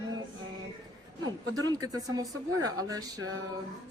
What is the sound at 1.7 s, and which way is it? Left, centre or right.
Speech, centre.